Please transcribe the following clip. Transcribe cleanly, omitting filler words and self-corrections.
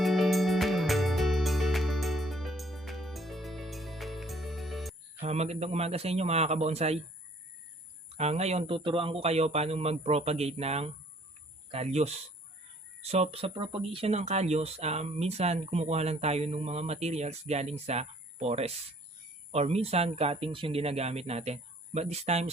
Magandang umaga sa inyo, mga kabonsai. Ngayon tuturuan ko kayo paano mag-propagate ng kalyos. So sa propagation ng kalyos, minsan kumukuha lang tayo ng mga materials galing sa forest. Or minsan cuttings yung ginagamit natin. But this time,